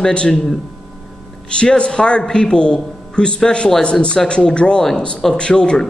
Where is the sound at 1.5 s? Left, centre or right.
Left.